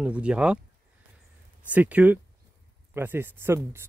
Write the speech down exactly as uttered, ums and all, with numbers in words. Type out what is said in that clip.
Ne vous dira, c'est que bah, c'est